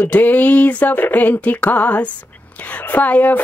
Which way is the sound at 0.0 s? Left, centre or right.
Left.